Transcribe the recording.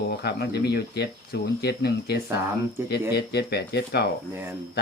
ครับ มันจะมีอยู่ 70 71 73 77 78 79 แม่น